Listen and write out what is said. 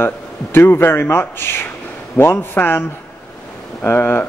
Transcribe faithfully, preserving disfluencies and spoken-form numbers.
Do very much. One fan uh,